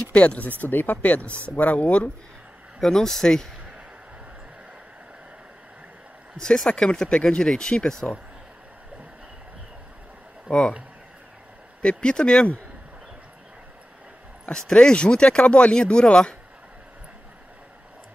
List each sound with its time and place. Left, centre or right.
0.1 s speech: left
2.8 s speech: centre
6.3 s speech: centre
11.8 s speech: centre
14.7 s speech: centre